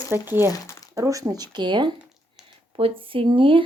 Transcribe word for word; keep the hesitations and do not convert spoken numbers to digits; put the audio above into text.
Такі рушнички по ціні.